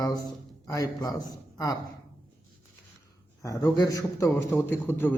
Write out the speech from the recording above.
I plus R। হ্যাঁ, রোগের সুপ্ত অবস্থা অতি ক্ষুদ্র।